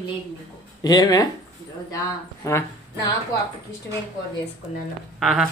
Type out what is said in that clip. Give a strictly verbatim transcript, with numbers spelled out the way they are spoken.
లేదు మీకు. ఏమే? రోజా నాకు అక్కకి ఇష్టమైన కూర చేసుకున్నాను. ఆహా.